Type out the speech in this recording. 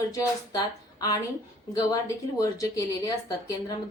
वर्ज्य असतात आणि गवार देखील वर्ज्य केलेले असतात. केंद्रामध्ये.